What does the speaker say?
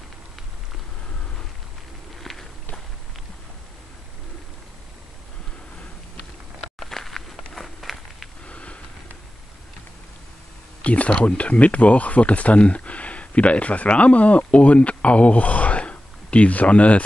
Dienstag und Mittwoch wird es dann wieder etwas wärmer und auch die Sonne.